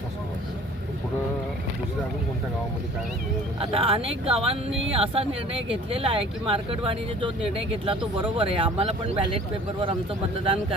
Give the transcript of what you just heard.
पुढं दुसऱ्या अजून कोणत्या गावामध्ये काय नियोजन? आता अनेक गावांनी असा निर्णय घेतलेला आहे की मारकडवाडीने जो निर्णय घेतला तो बरोबर आहे, आम्हाला पण बॅलेट पेपरवर आमचं मतदान.